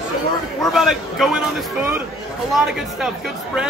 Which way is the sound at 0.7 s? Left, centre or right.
Centre.